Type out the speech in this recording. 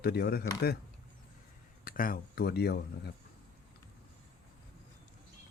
ตัวเดียวนะครับเด้อ9ตัวเดียวนะครับ